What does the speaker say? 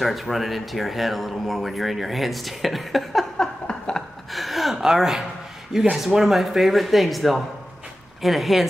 Starts running into your head a little more when you're in your handstand. All right, you guys, one of my favorite things though in a handstand.